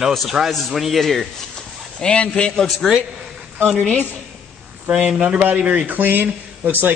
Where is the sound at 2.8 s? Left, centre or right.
Centre.